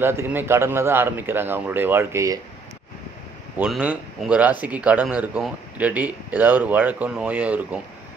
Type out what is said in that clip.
எல்லாத்துக்குமே கடனில் தான் ஆரம்பிக்கிறாங்க அவங்களுடைய வாழ்க்கையே. ஒன்று உங்கள் ராசிக்கு கடன் இருக்கும், இல்லாட்டி ஏதாவது ஒரு வழக்கம் நோயோ இருக்கும்.